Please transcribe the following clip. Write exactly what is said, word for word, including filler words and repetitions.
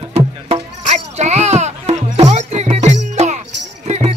अच्छा, तो त्रिगडी।